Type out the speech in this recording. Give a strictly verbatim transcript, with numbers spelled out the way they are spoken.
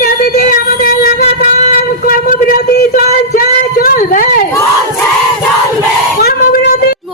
দাবিতে আমাদের লাগাতার কর্মবিরতি চলছে, চলবে। কর্মবিরতি।